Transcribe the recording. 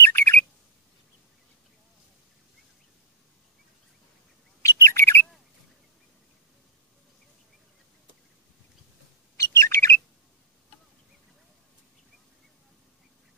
(no speech)